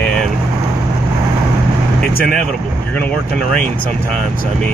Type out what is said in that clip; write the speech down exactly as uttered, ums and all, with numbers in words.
And it's inevitable. You're gonna work in the rain sometimes. I mean,